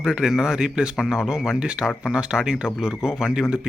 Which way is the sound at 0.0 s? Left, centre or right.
Centre.